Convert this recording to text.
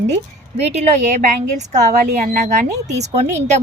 వీటిలో ఏ బ్యాంగిల్స్ కావాలి అన్నా కానీ తీసుకోండి. ఇంత.